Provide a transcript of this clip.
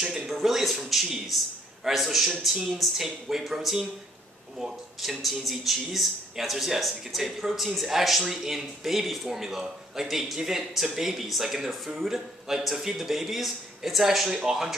Chicken, but really it's from cheese. Alright, so should teens take whey protein? Well, can teens eat cheese? The answer is yes, you can take it. Whey protein's actually in baby formula. Like they give it to babies, like in their food, like to feed the babies. It's actually 100.